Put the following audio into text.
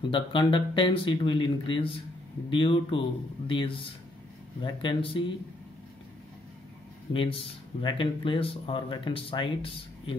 The conductance, it will increase due to this vacancy, means vacant place or vacant sites in.